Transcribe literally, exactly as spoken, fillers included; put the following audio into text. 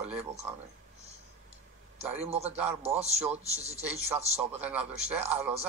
بکنه. در این موقع در باز شد، چیزی که هیچ وقت سابقه نداشته. اعلیحضرت.